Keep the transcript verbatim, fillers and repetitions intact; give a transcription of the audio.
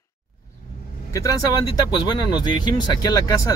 ¿Qué tranza, bandita? Pues bueno, nos dirigimos aquí a la casa.